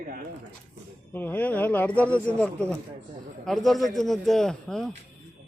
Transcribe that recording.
ಏನು ಎಲ್ಲ ಅರ್ಧ ಅರ್ಧ ತಿಂದಾಗ್ತದೆ, ಅರ್ಧ ಅರ್ಧ ತಿನ್ನುತ್ತೆ. ಹಾಂ.